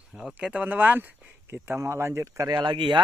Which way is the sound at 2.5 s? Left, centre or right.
Right.